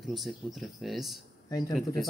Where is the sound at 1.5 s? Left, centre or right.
Centre.